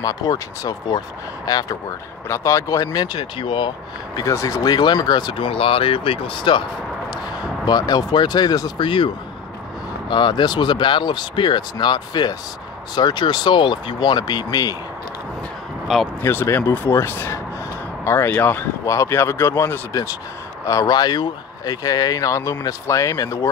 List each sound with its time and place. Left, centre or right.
0.0 s speech: left
2.2 s speech: left
2.9 s speech: left
4.2 s speech: left
7.1 s speech: left
8.7 s speech: left
10.0 s speech: left
16.2 s speech: left
18.9 s speech: left
20.9 s speech: left